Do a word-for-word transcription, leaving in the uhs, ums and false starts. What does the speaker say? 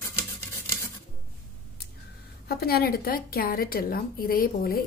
അപ്പം ഞാൻ എടുത്ത ക്യാരറ്റ് എല്ലാം ഇതേപോലെ.